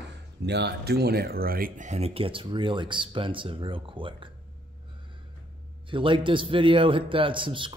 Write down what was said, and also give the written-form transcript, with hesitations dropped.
Not doing it right, and it gets real expensive real quick. If you like this video, hit that subscribe.